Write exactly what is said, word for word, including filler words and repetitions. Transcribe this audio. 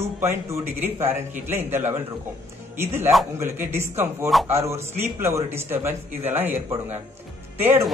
Two point two degree ஃபாரன்ஹீட்ல இந்த level இருக்கும். இதுல உங்களுக்கு டிஸ்கம்ஃபோர்ட் ஆர் ஒரு ஸ்லீப்ல ஒரு டிஸ்டர்பன்ஸ் இதெல்லாம் ஏற்படுங்க. தேர்ட்.